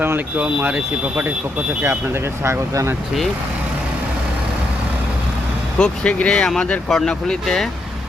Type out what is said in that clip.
আসসালামু আলাইকুম, আরএসি প্রপার্টির পক্ষ থেকে আপনাদেরকে স্বাগত জানাচ্ছি। খুব শীঘ্রই আমাদের কর্ণফুলীতে